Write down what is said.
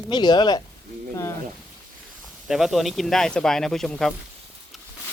ไม่เหลือแล้วแหละ ไม่เหลือหรอก แต่ว่าตัวนี้กินได้สบายนะผู้ชมครับ